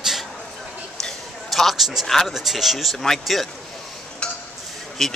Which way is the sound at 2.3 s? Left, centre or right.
Centre.